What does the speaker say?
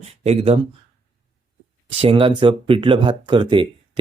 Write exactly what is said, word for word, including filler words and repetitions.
एकदम शेंगांचं पिठलं भात करते.